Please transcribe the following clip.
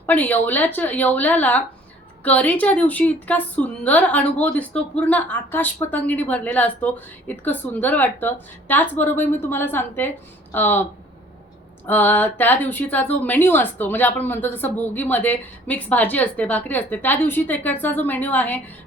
पण येवल्याला करीच्या दिवशी इतका सुंदर अनुभव दिसतो, पूर्ण आकाश पतंगीने भरलेला असतो, इतकं सुंदर वाटतं. त्याचबरोबर मी तुम्हाला सांगते, त्या दिवशीचा जो मेन्यू असतो, म्हणजे आपण म्हणतो जसं भोगीमध्ये मिक्स भाजी असते, भाकरी असते, त्या दिवशी तिकडचा जो मेन्यू आहे.